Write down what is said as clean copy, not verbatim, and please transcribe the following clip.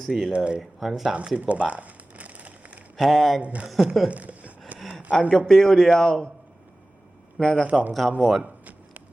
4เลยเพราะฉะนั้น30กว่าบาท แพง อันกระปิ้วเดียว น่าจะสองคำหมด